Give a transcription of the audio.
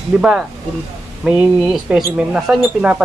Di ba may specimen na saan nyo